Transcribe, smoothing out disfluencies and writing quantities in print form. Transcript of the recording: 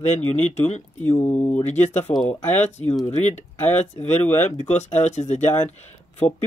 Then you need to register for IELTS. You read IELTS very well, because IELTS is the giant for people.